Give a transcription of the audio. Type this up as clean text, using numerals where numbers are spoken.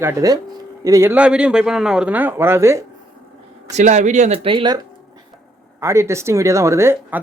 காட்டுது. இது எல்லா வீடியோவும் ப்ளே பண்ணணும்னா வருதுன்னா வராது. சில வீடியோ இந்த trailer audio testing video தான் வருது.